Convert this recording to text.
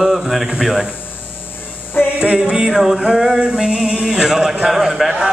And then it could be like, baby, don't hurt me. You know, like kind of in the background.